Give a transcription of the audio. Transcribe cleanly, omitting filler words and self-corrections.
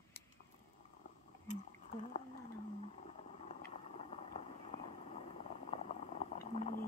그러랑 나랑 뱃놀이.